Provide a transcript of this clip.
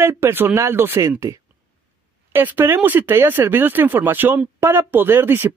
El personal docente. Esperemos si te haya servido esta información para poder disipar.